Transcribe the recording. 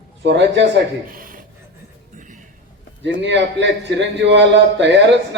स्वराज्यासाठी ज्यांनी आपल्या चिरंजीवाला तयारच.